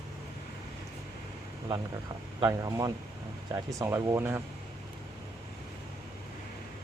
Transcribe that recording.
Run กับ common จ่ายที่ 200 โวลต์นะครับ